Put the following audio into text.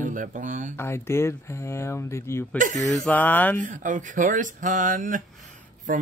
Lip balm? I did, Pam. Did you put yours on? Of course, hun. From